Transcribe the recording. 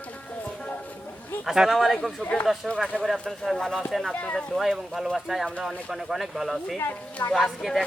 আসসালামু আলাইকুম সুপ্রিয় দর্শক, আশা করি আপনারা সবাই ভালো আছেন। আপনাদের দোয়া এবং ভালোবাসায় আমরা অনেক অনেক অনেক ভালো আছি। তো আজকে।